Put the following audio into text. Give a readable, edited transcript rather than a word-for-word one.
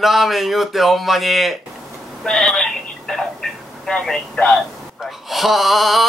ラーメン言うてほんまに。ラーメン行きたい。ラーメン行きたい。は。